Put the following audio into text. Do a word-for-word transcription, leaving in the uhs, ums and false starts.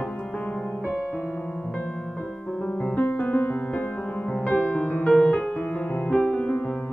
(no speech)